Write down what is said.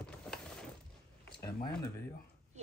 Am I on the video?